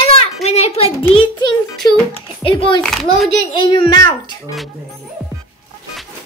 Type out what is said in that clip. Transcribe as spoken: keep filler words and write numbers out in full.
When I put these things too, it's going to explode in your mouth. Okay.